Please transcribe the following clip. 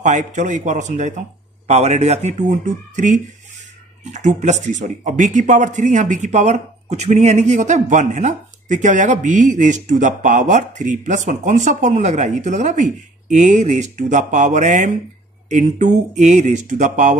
5। चलो एक बार और समझा देता हूं, पावर ऐड हो जाती है 2 into 3, 2 plus 3 sorry, और b की पावर 3, यहाँ b की पावर कुछ भी नहीं है, यानी कि ये होता है 1, है ना। तो क्या हो जाएगा b raise to the power 3 plus 1। कौन सा फॉर्मूला लग रहा है, ये तो लग रहा है भाई a raise to the power m into a raise to the power।